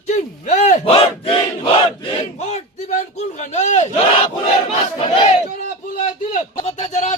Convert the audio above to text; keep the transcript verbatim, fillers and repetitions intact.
চিহ্নে ভোট দিন, ভোট দিন। ভোট দিবেন কোনখানে? জোড়া ফুলের মাঝখানে। জোড়া ফুলে দিলে যারা।